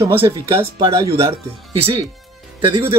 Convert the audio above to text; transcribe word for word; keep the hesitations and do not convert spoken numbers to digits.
Más eficaz para ayudarte. Y sí, te digo de